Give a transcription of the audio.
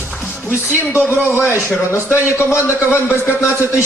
Усім доброго вечора. На сцені команда КВН без 15.